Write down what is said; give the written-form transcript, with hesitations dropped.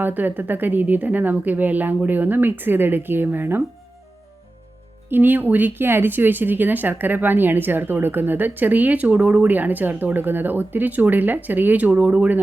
ഭാഗത്തും എത്തത്തക്ക രീതിയിൽ തന്നെ നമുക്ക് ഇവയെല്ലാം കൂടി ഒന്ന് മിക്സ് ചെയ്തെടുക്കുകയും വേണം. ഇനി ഉരുക്കി അരിച്ചു വെച്ചിരിക്കുന്ന ശർക്കരപ്പാനിയാണ് ചേർത്ത് കൊടുക്കുന്നത്. ചെറിയ ചൂടോടുകൂടിയാണ് ചേർത്ത് കൊടുക്കുന്നത്. ഒത്തിരി ചൂടില്ല, ചെറിയ ചൂടോടുകൂടി.